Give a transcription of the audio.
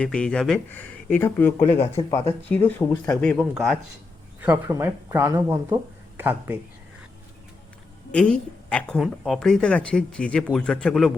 পেয়ে যাবে। এটা প্রয়োগ করলে গাছের পাতা চির সবুজ থাকবে এবং গাছ সবসময় প্রাণবন্ত থাকবে। এই এখন অপরাজিতা গাছের যে যে পরিচর্যাগুলো।